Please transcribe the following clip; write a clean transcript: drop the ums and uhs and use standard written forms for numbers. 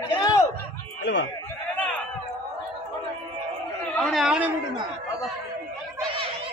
அவனே கூட்டுங்க.